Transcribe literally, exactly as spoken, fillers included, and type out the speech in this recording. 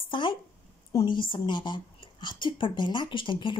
Pastaj u nisëm neve. Aty për bela kishte ngelur.